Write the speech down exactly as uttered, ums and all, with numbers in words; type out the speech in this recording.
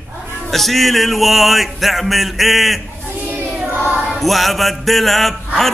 اشيل ال Y تعمل إيه؟ وابدلها بحرف.